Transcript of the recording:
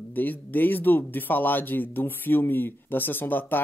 Desde de falar de um filme da Sessão da Tarde.